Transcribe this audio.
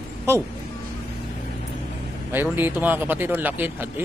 Oh. Mayroon dito mga kapatid, oh, laki.